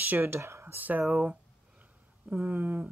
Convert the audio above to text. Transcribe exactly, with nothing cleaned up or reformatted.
Should. So mm,